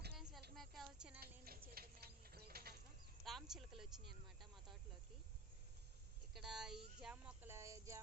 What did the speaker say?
Friends, welcome back to our channel. నేను మీ చైతన్యాని. ఇప్పుడైతే మాత్రం రామ్ చిలకలు వచ్చినాయి అనమాట మా తోటలోకి. ఇక్కడ ఈ జామ మొక్కల జామ.